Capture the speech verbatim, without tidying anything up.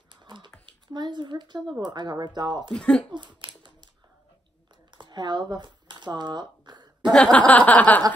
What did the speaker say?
Mine's ripped on the board. I got ripped off. How the fuck?